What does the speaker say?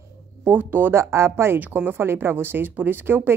Por toda a parede, como eu falei pra vocês, por isso que eu peguei.